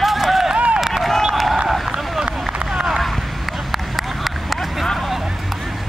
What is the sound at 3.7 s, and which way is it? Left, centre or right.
Run, centre.